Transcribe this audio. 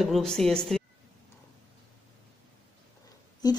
Group CH3।